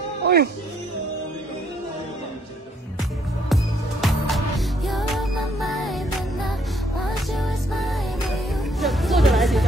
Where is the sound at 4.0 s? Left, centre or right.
Centre.